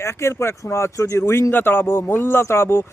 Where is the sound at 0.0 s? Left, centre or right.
Left.